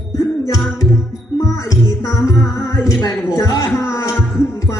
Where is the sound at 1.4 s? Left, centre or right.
Left.